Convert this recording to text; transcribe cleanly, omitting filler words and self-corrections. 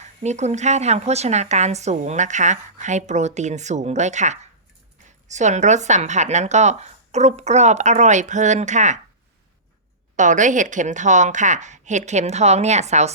มีคุณค่าทางโภชนาการสูงนะคะ ให้โปรตีนสูงด้วยค่ะ ส่วนรสสัมผัสนั้นก็กรุบกรอบอร่อยเพลินค่ะ ต่อด้วยเห็ดเข็มทองค่ะ เห็ดเข็มทองเนี่ยส